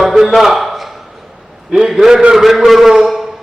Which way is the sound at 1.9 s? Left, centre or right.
Centre.